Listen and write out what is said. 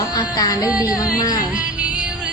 อาการได้ดีมากๆ